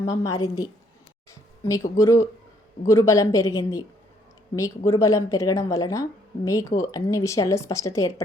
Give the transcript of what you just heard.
మారింది. మీకు గురుబలం పెరిగింది. మీకు గురుబలం పెరగడం వలన మీకు అన్ని విషయాల్లో స్పష్టత ఏర్పడింది.